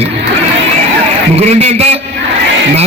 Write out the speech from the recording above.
ముగ్గురు ఉంటే ఎంత?